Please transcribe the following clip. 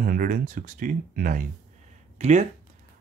169। Clear?